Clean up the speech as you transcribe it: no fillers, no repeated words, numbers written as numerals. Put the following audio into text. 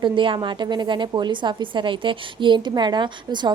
ఆ మాట వినగానే పోలీస్ ఆఫీసర్ అయితే ఏంటి మేడం?